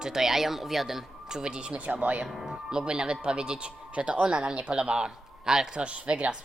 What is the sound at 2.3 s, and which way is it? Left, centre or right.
Speech, centre.